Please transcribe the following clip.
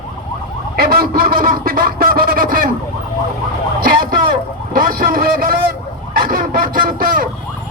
এবং পূর্ববর্তী বক্তা বলে গেছেন যে এত ধর্ষণ হয়ে গেল, এখন পর্যন্ত।